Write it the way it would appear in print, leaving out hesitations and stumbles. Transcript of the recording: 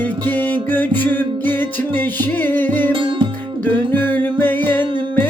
Ki göçüp gitmişim, dönülmeyen.